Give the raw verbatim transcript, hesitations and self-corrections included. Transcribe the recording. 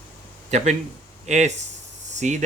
จะเป็น A สี